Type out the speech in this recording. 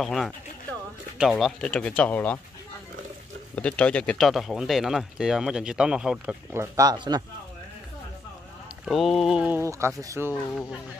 Nè trâu đó, tôi trâu cái trâu đó, mà tôi trâu cho cái trâu tao hổn tệ nó nè thì mới chẳng chỉ tao nó hậu là cá xí nè. Ô cá su su.